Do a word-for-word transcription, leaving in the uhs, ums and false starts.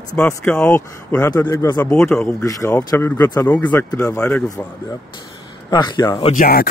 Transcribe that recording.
Maske auch und hat dann irgendwas am Motor rumgeschraubt. Ich habe ihm kurz Hallo gesagt, bin dann weitergefahren. Ja. Ach ja, und ja,